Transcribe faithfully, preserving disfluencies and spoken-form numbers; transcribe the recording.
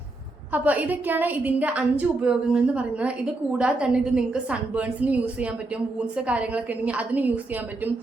അപ്പോൾ ഇതൊക്കെയാണ് ഇതിന്റെ അഞ്ച് ഉപയോഗങ്ങൾ എന്ന് പറയുന്നത്. ഇത് കൂടാതെ തന്നെ ഇത് നിങ്ങൾക്ക് സൺബേൺസിന് യൂസ് ചെയ്യാൻ പറ്റും, വൂൺസ് കാര്യങ്ങളൊക്കെ ഉണ്ടെങ്കിൽ അതിന് യൂസ് ചെയ്യാൻ പറ്റും.